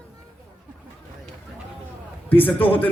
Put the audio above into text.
Після того ти.